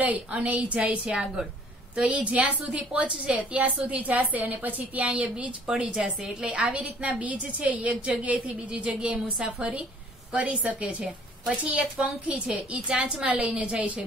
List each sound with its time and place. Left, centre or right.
0.0 s a woman's voice: right
5.7 s speech: centre
6.4 s a woman's voice: right